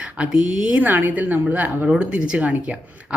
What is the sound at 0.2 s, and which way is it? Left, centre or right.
Speech, centre.